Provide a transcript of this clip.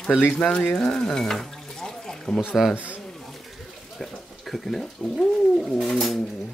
Feliz Navidad. ¿Cómo estás? Cooking up. Ooh.